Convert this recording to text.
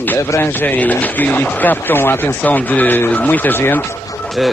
Abrangem e que captam a atenção de muita gente.